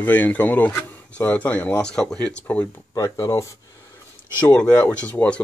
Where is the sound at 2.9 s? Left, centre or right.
Left.